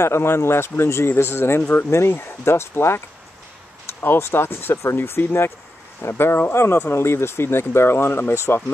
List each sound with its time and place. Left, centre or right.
0.0 s speech: left
4.0 s speech: left